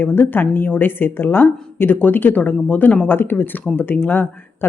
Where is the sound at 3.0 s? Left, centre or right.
Left.